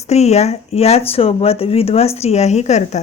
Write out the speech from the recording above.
स्त्रिया याचसोबत विधवा स्त्रियाही करतात.